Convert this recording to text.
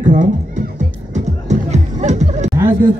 إكرام. عادت.